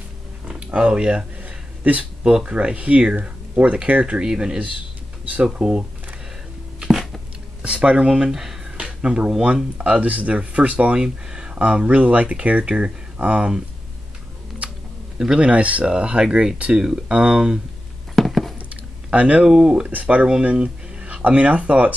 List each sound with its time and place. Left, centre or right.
0.7 s speech: right
1.4 s a sound: right
2.4 s speech: right
6.8 s a sound: centre
7.6 s speech: right
8.7 s speech: centre
11.0 s speech: centre
15.1 s speech: centre
18.1 s a sound: centre
19.0 s speech: right
19.9 s speech: right